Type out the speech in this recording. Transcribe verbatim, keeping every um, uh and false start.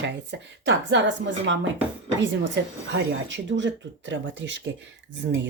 Так, зараз ми з вами візьмемо це гаряче дуже, тут треба трішки знизу.